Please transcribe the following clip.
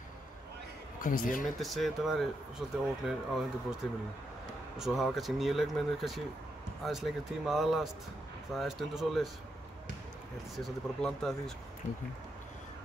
Hvað finnst þér? Ég myndi segja þetta væri svolítið óheppnir á undirbúningstímabilinu. Og svo hafa kannski nýju leikmennirnir kannski aðeins lengri tíma að aðlagast. Það er stundum svoleiðis. Ég held að sé svolítið bara blanda af því, sko. Okay.